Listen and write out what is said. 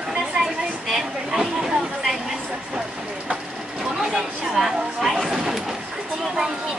くださいましてありがとうございます。この電車は快速福知山行き。